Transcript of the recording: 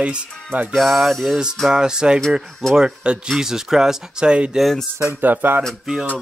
My God is my Savior, Lord of Jesus Christ, saved and sanctified and filled.